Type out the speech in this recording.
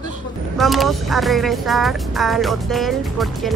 Vamos a regresar al hotel porque